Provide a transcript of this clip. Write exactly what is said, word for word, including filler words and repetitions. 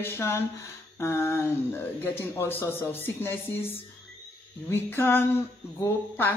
And getting all sorts of sicknesses. We can go past.